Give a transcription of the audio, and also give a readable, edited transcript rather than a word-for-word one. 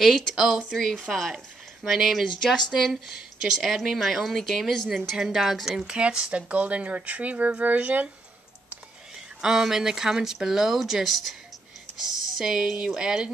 8035. My name is Justin. Just add me. My only game is Nintendogs and Cats, the Golden Retriever version. In the comments below, just say you added